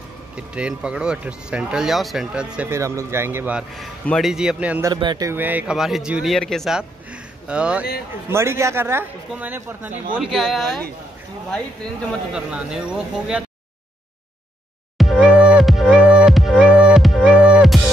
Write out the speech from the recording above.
कि ट्रेन पकड़ो, सेंट्रल जाओ, सेंट्रल से फिर हम लोग जाएंगे बाहर। मणि जी अपने अंदर बैठे हुए हैं एक हमारे जूनियर के साथ। और मणि क्या कर रहा है? उसको मैंने पर्सनली बोल के आया है कि भाई ट्रेन से मत उतरना, नहीं वो हो गया।